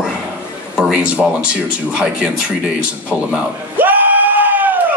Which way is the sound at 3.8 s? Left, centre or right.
Right.